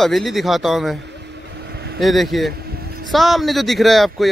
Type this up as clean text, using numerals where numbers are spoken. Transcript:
हवेली दिखाता हूँ मैं। ये देखिए सामने जो दिख रहा है आपको ये।